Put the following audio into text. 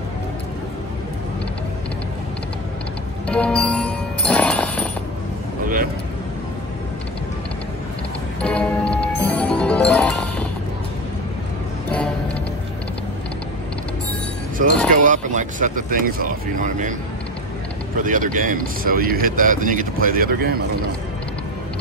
Okay. So let's go up and like set the things off, you know what I mean? For the other games. So you hit that, then you get to play the other game. I don't know.